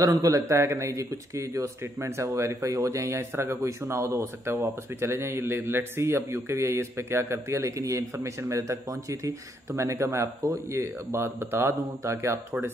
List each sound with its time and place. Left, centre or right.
0.0 s a man's voice: right